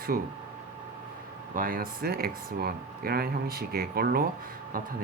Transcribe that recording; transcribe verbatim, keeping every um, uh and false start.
마이너스 엑스 원 이런 형식의 걸로 나타내.